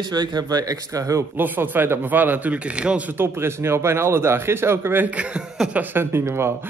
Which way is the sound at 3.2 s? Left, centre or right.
Right.